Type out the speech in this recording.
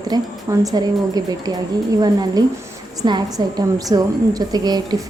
ಒಂದ್ಸರಿ ಹೋಗಿ ಭೇಟಿಯಾಗಿ. ಇವನಲ್ಲಿ ಸ್ನ್ಯಾಕ್ಸ್ ಐಟಮ್ಸು ಜೊತೆಗೆ ಟಿಫಿನ್.